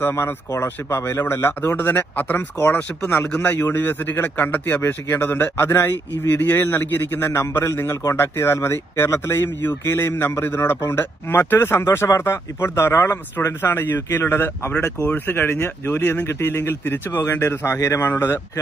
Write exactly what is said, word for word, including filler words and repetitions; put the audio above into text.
ശതമാനം scholarship available അല്ല. അതുകൊണ്ട് തന്നെ അത്തരം സ്കോളർഷിപ്പ് നൽകുന്ന യൂണിവേഴ്സിറ്റികളെ കണ്ടെത്തി അപേക്ഷിക്കേണ്ടതുണ്ട്. അതിനായി ഈ വീഡിയോയിൽ നൽകിയിരിക്കുന്ന നമ്പറിൽ നിങ്ങൾ കോൺടാക്ട് ചെയ്താൽ മതി. കേരളത്തിലെയും യു കെയിലെയും നമ്പർ ഇതിനോടൊപ്പമുണ്ട്. മറ്റൊരു സന്തോഷ വാർത്ത, ഇപ്പോൾ ധാരാളം സ്റ്റുഡൻസ് ആണ് യു കെയിലുള്ളത്. അവരുടെ കോഴ്സ് കഴിഞ്ഞ് ജോലിയൊന്നും കിട്ടിയില്ലെങ്കിൽ തിരിച്ചു പോകേണ്ട ഒരു സാഹചര്യമാണുള്ളത്.